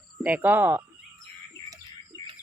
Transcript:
แต่ก็